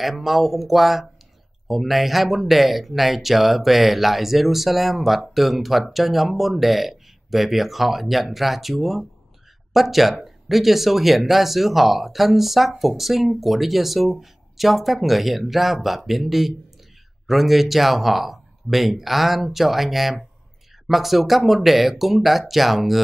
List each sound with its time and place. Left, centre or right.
0.0 s speech: centre